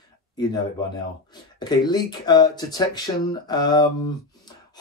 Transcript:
You know it by now. Okay, leak detection.